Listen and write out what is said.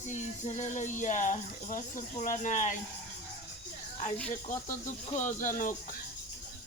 ছেলে লইয়া এবছর পোলা নাই, আজ যে কত দুঃখজনক।